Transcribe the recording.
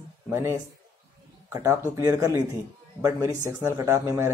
मैंने cut off तो clear कर ली थी, बट मेरी sectional cut off में मैं।